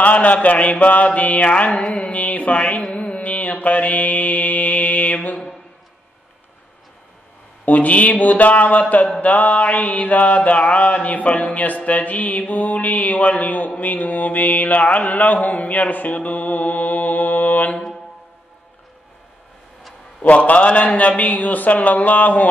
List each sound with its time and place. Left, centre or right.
0.0 s mantra: left
1.5 s mantra: left
7.6 s mantra: left
20.2 s mantra: left